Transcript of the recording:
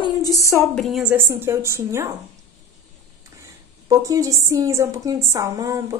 De sobrinhas assim que eu tinha, ó. Um pouquinho de cinza, um pouquinho de salmão, um pouquinho.